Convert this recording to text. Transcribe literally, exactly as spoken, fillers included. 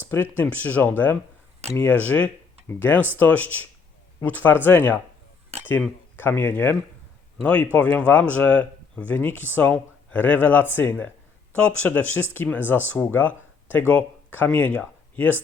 Sprytnym przyrządem mierzy gęstość utwardzenia tym kamieniem. No i powiem Wam, że wyniki są rewelacyjne. To przede wszystkim zasługa tego kamienia. Jest